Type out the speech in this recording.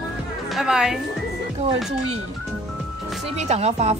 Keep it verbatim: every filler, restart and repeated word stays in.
拜拜。各位注意，C P 党要发。